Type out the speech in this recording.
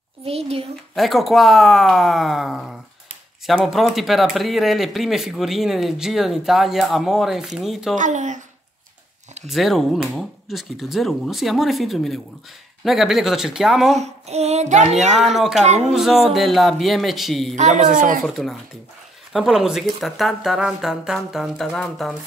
Video. Ecco qua! Siamo pronti per aprire le prime figurine del Giro in Italia, Amore Infinito. Allora. 01? Già scritto 01, sì, Amore Infinito 2001. Noi, Gabriele, cosa cerchiamo? Damiano Caruso della BMC. Vediamo se siamo fortunati. Fa un po' la musichetta. Tan taran tan tan tan tan tan.